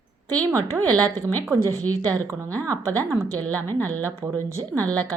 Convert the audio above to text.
தீ மட்டும் எல்லாத்துக்குமே கொஞ்சம் ஹீட்டாக இருக்கணுங்க. அப்போ தான் நமக்கு எல்லாமே நல்லா பொரிஞ்சு நல்லா.